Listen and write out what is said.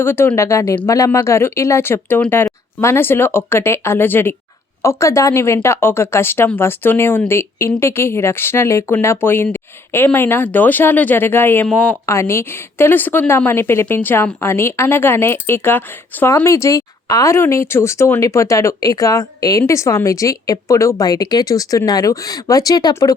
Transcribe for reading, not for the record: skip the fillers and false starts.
అడుగుతూ ఉండగా నిర్మలమ్మ గారు ఇలా చెప్తూ ఉంటారు. మనసులో ఒక్కటే అలజడి, ఒక్కదాని వెంట ఒక కష్టం వస్తూనే ఉంది. ఇంటికి రక్షణ లేకుండా పోయింది. ఏమైనా దోషాలు జరిగాయేమో అని తెలుసుకుందామని పిలిపించాం అని అనగానే ఇక స్వామీజీ ఆరుని చూస్తూ ఉండిపోతాడు. ఇక ఏంటి స్వామీజీ ఎప్పుడు బయటికే చూస్తున్నారు, వచ్చేటప్పుడు